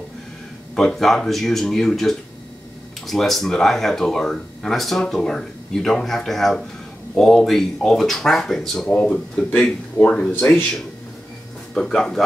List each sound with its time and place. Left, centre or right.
0.7 s speech: centre
11.7 s speech: centre